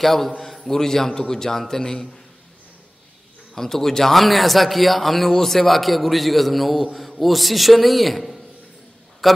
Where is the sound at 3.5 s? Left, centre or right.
Centre.